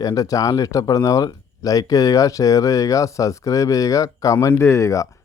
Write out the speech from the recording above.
എന്റെ ചാനൽ ഇഷ്ടപ്പെടുന്നവർ ലൈക്ക് ചെയ്യുക, ഷെയർ ചെയ്യുക, സബ്സ്ക്രൈബ് ചെയ്യുക, കമൻറ്റ് ചെയ്യുക.